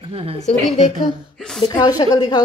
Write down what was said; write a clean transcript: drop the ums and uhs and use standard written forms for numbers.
सुखदीप देखो, दिखाओ शक्ल दिखाओ।